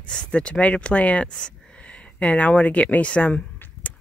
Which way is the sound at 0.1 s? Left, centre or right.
Centre.